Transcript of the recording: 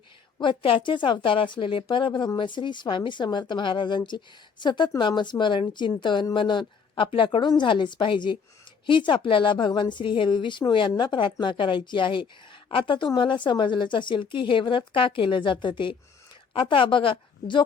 व त्याचेच अवतार असलेले परब्रह्म श्री स्वामी समर्थ महाराजांची सतत नामस्मरण, चिंतन, मनन आपल्याकडून झालेच पाहिजे. हीच आपल्याला भगवान श्री हरी विष्णू यांना प्रार्थना करायची आहे. आता तुम्हाला समजलंच असेल की हे व्रत का केलं जातं ते. आता बघा, जो